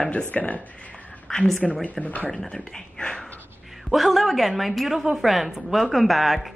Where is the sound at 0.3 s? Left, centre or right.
Left.